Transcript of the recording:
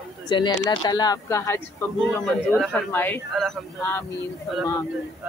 चले, अल्लाह ताला आपका हज कबूल और मंजूर फरमाए। आमीन। आमीन।